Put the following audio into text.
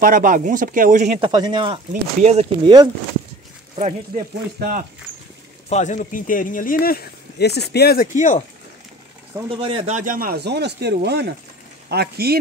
Para a bagunça, porque hoje a gente tá fazendo uma limpeza aqui mesmo, pra gente depois tá fazendo o pinteirinho ali, né? Esses pés aqui, ó, são da variedade Amazonas peruana. Aqui,